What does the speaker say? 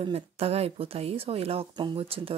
మెత్తగా అయిపోతాయి. సో ఇలా ఒక పొంగు వచ్చేంత.